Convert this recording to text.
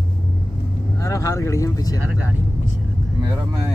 अरे हर गाड़ी में पीछे, हर गाड़ी में पीछे रहता है। मेरा मैं।